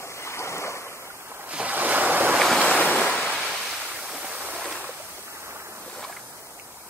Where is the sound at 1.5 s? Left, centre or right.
Right.